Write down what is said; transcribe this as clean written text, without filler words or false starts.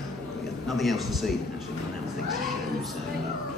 Nothing else to see, actually, nothing else things to show you, so.